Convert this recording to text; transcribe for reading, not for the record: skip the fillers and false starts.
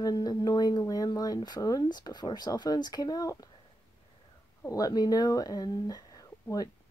Annoying landline phones before cell phones came out? Let me know and what